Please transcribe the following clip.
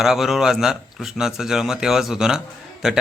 12 बरोबर वाजणार, कृष्णाचा जन्म तेव्हाच होतो ना. तर.